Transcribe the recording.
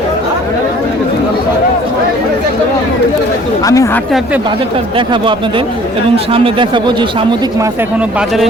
আমি হাঁটতে হাঁটতে বাজারটা দেখাবো আপনাদের এবং সামনে দেখাবো যে সামুদ্রিক মাছ এখনো বাজারে।